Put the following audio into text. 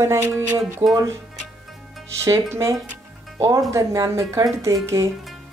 बनाई हुई है गोल शेप में और दरमियान में कट दे के।